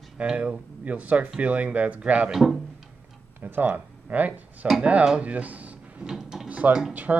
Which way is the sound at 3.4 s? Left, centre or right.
Right.